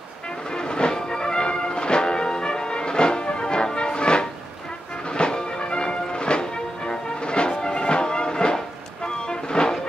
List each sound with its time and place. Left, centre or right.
0.5 s music: left